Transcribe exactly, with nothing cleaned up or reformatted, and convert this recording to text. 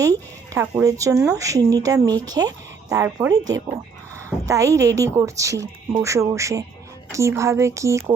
ঠাকুরের জন্য সিন্নিটা মেখে তারপরে দেব। তাই রেডি করছি বসে বসে, কিভাবে কি।